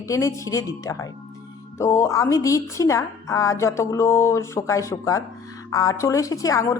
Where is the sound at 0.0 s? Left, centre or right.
Centre.